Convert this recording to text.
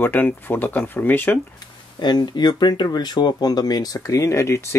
Button for the confirmation, and your printer will show up on the main screen, and it